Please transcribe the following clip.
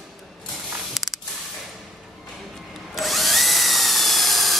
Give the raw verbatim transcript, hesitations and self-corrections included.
(no speech)